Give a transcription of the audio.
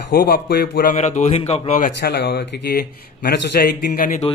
Hope आपको ये पूरा मेरा 2 दिन का व्लॉग अच्छा लगा होगा, क्योंकि मैंने सोचा एक दिन का नहीं 2।